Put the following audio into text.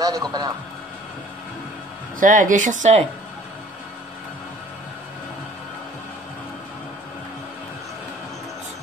6, 16.